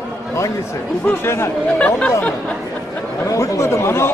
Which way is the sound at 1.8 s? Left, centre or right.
Left.